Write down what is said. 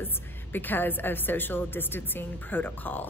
Because of social distancing protocol.